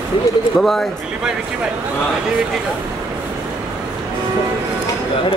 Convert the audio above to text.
Bye bye.